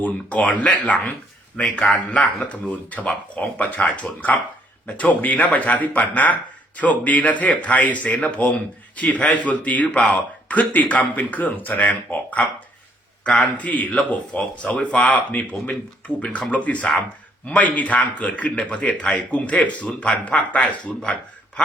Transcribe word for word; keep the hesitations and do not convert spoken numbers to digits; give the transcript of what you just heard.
ญก่อนและหลังในการร่างรัฐธรรมนูญฉบับของประชาชนครับนะโชคดีนะประชาธิปัตย์นะ โชคดีนะเทพไทยเสนพงศ์ชี้แพ้ชวนตีหรือเปล่า พฤติกรรมเป็นเครื่องแสดงออกครับ การที่ระบบเสาไฟฟ้านี่ผมเป็นผู้เป็นคำลบที่สามไม่มีทางเกิดขึ้นในประเทศไทย กรุงเทพศูนย์พันภาคใต้ศูนย์พัน